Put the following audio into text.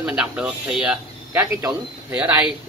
Mình đọc được thì các cái chuẩn thì ở đây.